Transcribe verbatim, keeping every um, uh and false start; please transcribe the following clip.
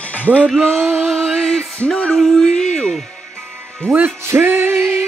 But life's not a wheel with chains.